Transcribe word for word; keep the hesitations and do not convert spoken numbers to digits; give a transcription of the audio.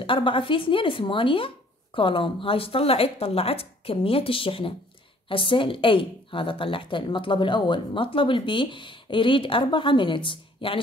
أربعة في اثنين ثمانية كولوم. هاي إيش طلعت؟ طلعت كمية الشحنة. هسه ال A هذا طلعته المطلب الأول. مطلب ال B يريد أربعة minutes يعني.